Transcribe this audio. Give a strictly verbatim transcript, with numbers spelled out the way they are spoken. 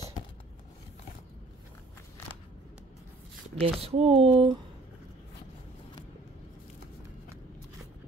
Guess who?